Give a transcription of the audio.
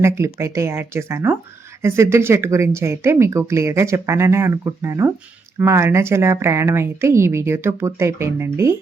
Clip అయితే add చేశాను. సిద్ధుల చెట్టు గురించి అయితే మీకు క్లియర్గా చెప్పానని అనుకుంటున్నాను. మా అరుణాచల ప్రయాణం అయితే ఈ వీడియోతో పూర్తయిపోయిందండి.